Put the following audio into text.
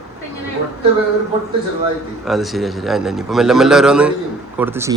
ഒരു പൊട്ട് ചെറുതായിട്ട്. അത് ശരിയാ ശരി. ഇനിയിപ്പോൾ മെല്ലെ മെല്ലെ ഓരോന്ന് കൊടുത്ത്.